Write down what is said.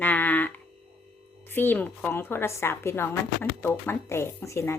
หน้า ฟิล์มของโทรศัพท์พี่น้องมันตกมันแตกจังซี่นะ